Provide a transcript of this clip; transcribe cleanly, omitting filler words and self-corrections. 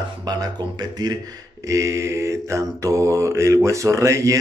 Van a competir tanto el Hueso Reyes.